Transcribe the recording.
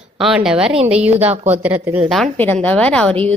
ஆண்டவர் இந்த யூதா கோத்திரத்தில்தான் பிறந்தவர். அவர்.